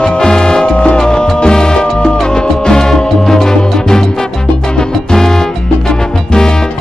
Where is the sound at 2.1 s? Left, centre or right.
Centre.